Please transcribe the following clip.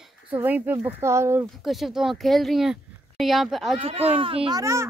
तो वहीं पे बख्तार और कशिफ तो वहाँ खेल रही हैं। यहाँ पे आ चुका हूँ इनकी।